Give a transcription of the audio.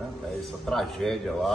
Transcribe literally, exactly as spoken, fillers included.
Né? Essa tragédia lá.